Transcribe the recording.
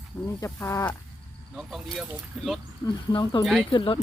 วันนี้จะพา น้องทองดีครับผมขึ้นรถ น้องทองดีขึ้นรถ